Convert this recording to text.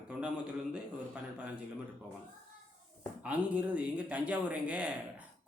தொண்டாமுத்தூர்லேருந்து ஒரு 12-15 கிலோமீட்டர் போகணும். அங்கிருந்து எங்கே தஞ்சாவூர் எங்கே?